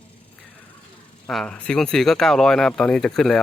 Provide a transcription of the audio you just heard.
4x4ก็900นะครับ ตอนนี้จะขึ้นแล้ว